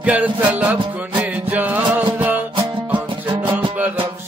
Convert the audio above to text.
گر طلب کنی جان را آنچنان.